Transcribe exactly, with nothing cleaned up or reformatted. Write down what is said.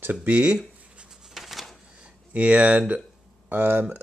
to B. And um,